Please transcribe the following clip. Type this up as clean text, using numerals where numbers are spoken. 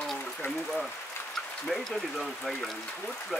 Taim mung ka, me i toni don sa yang, gutpela.